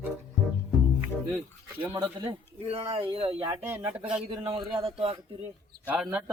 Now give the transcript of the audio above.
ಏ, ಏನ್ ಮಾಡತ್ತಲಿ? ಇಲ್ಲ ಅಣ್ಣ, ಎರಡೇ ನಟ್ ಬೇಕಾಗಿದ್ರಿ ನಮಗ್ರಿ, ಅದ ಹಾಕತ್ತೀವ್ರಿ. ಎರಡು ನಟ್.